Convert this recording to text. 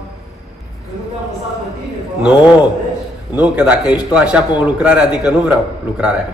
Că nu te-am lăsat pe tine, pe Nu, nu, că dacă ești tu așa pe o lucrare, adică nu vreau lucrarea.